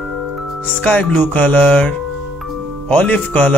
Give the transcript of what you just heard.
sky blue color, olive color.